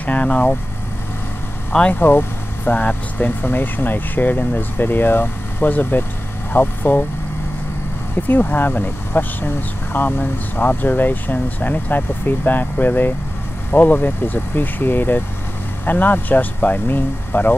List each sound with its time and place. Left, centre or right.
0.0 s speech: left
1.7 s speech: left
2.0 s speech: left
8.3 s speech: left